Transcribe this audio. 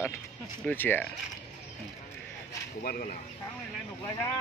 Đứa trẻ. Không bắt con nào.